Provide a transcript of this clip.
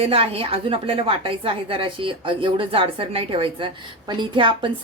आहे. अजून आपल्याला वाटायचं आहे जराशी, एवढं जाडसर नाही ठेवायचं. पण इथे आपण.